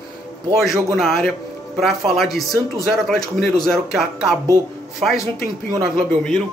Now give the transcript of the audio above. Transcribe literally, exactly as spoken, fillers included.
Pós-jogo na área para falar de Santos zero, Atlético Mineiro zero, que acabou faz um tempinho na Vila Belmiro.